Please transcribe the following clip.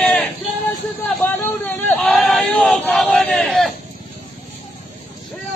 စစ်တပ်ဘာလုပ်နေလဲ။ အာဏာရူးကို ကာကွယ်နေတယ်။